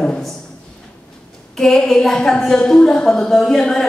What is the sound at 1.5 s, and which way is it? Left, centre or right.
A woman's voice, centre.